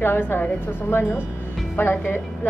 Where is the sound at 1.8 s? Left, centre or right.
Left.